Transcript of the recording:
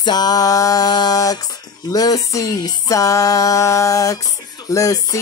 Sucks. Lucy sucks. Lucy.